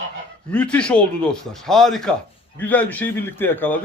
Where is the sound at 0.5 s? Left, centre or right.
Centre.